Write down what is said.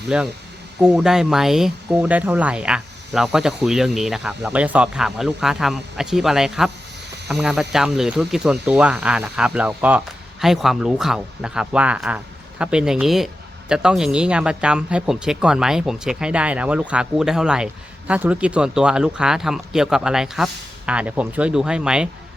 เรื่องกู้ได้ไหมกู้ได้เท่าไหร่อ่ะเราก็จะคุยเรื่องนี้นะครับ เราก็จะสอบถามว่าลูกค้าทำอาชีพอะไรครับ ทำงานประจำหรือธุรกิจส่วนตัวนะครับ เราก็ให้ความรู้เขานะครับว่าถ้าเป็นอย่างนี้จะต้องอย่างนี้งานประจำให้ผมเช็คก่อนไหมผมเช็คให้ได้นะว่าลูกค้ากู้ได้เท่าไหร่ ถ้าธุรกิจส่วนตัวลูกค้าทำเกี่ยวกับอะไรครับเดี๋ยวผมช่วยดูให้ไหม